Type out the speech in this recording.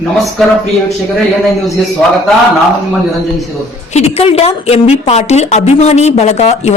ನಮಸ್ಕಾರ ಪ್ರಿಯ ವೀಕ್ಷಕರೇ, ಎನ್ಐ ನ್ಯೂಸ್ಗೆ ಸ್ವಾಗತ. ನಾನು ನಿಮ್ಮ ನಿರಂಜನ್ ಶಿರೋಡ್. ಹಿಡಕಲ್ ಡ್ಯಾಂ ಎಂಬಿ ಪಾಟೀಲ್ ಅಭಿಮಾನಿ ಬಳಗ.